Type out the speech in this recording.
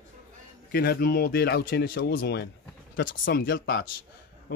كاين هذا الموديل عاوتاني تا هو زوين، كتقسم ديال touch.